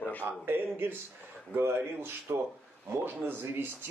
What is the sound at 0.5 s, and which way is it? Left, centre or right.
Speech, right.